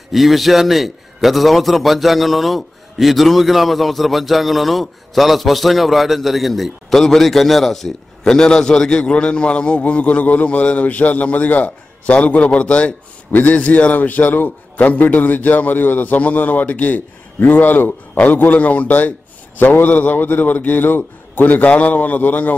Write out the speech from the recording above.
ఈ విషయాన్ని గత సంవత్సరం పంచాంగంలోనూ ఈ దుర్ముఖినామ సంవత్సర పంచాంగంలోనూ చాలా స్పష్టంగా వ్రాయడం జరిగింది. తదుపరి కన్యారాశి. కన్యారాశి వారికి గృహ నిర్మాణము, భూమి కొనుగోలు మొదలైన విషయాలు నెమ్మదిగా సానుకూలపడతాయి. విదేశీయాన విషయాలు, కంప్యూటర్ విద్య మరియు సంబంధమైన వాటికి వ్యూహాలు అనుకూలంగా ఉంటాయి. సహోదర సహోదరి వర్గీయులు కొన్ని కారణాల వలన దూరంగా